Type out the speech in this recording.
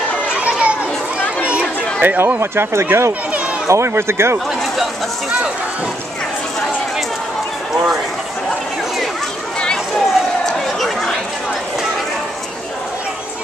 Hey, Owen, watch out for the goat. Owen, where's the goat? Owen, do goat. Let's do goat.